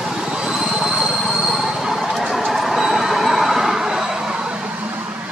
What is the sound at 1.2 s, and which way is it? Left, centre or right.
Train, right.